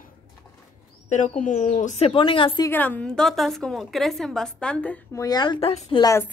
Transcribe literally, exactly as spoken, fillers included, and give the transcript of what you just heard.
Pero como se ponen así grandotas, como crecen bastante, muy altas, las